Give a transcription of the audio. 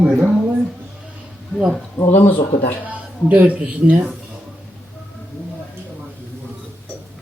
Öyle mi oluyor? Yok. Olamaz o kadar. 400'üne.